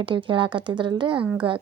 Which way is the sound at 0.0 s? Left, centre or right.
Centre.